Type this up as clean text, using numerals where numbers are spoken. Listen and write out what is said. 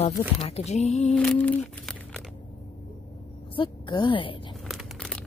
Love the packaging. Those look good.